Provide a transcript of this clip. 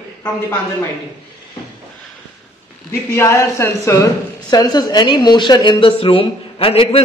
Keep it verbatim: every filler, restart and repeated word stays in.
From Dipanjan Maiti. The P I R sensor senses any motion in this room and it will